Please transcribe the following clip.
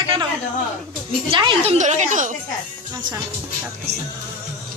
কাটো। জাহিন, তুমি ধরে কাটো। আচ্ছা, কাটতেছে।